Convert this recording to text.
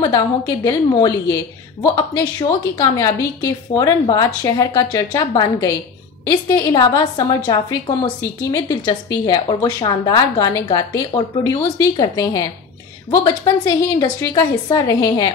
मदाहों के दिल मोह लिए। वो अपने शो की कामयाबी के फ़ौरन बाद शहर का चर्चा बन गए। इसके अलावा समर जाफरी को मौसीकी में दिलचस्पी है और वो शानदार गाने गाते और प्रोड्यूस भी करते हैं। वो बचपन से ही इंडस्ट्री का हिस्सा रहे हैं।